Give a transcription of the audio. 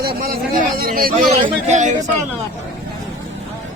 मला सगळा बाजार माहिती आहे.